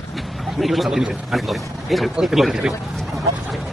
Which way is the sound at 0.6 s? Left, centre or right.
Centre.